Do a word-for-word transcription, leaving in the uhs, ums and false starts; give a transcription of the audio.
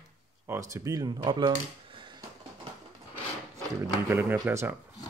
Også til bilen oplader. Skal vi lige gøre lidt mere plads her.